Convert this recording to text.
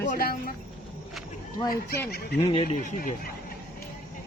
ગોડાઉનમાં હોય છે ને. એ દેશી છે.